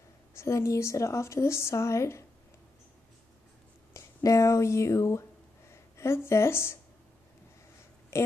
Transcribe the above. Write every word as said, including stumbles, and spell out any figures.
So then you set it off to the side. Now you hit this.